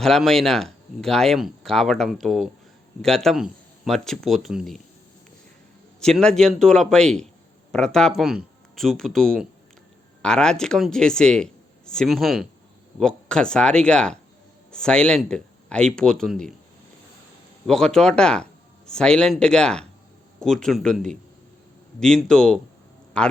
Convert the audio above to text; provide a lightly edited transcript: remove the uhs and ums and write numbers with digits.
బలమైన గాయం కావడంతో గతం మర్చిపోతుంది. చిన్న జంతువులపై ప్రతాపం చూపుతూ అరాచకం చేసే సింహం ఒక్కసారిగా సైలెంట్ అయిపోతుంది. ఒకచోట సైలెంట్గా కూర్చుంటుంది. దీంతో.